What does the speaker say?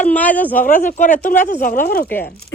মা যে ঝগড়া যে করে, তোমরা তো ঝগড়া করো কে?